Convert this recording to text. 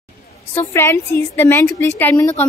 So friends, he is the man. So please tell me in the comment.